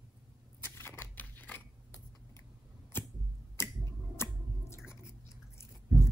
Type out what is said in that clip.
(no speech)